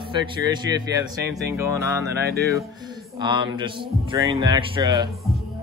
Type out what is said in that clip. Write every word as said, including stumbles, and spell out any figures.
Fix your issue if you have the same thing going on that I do. Um, just drain the extra.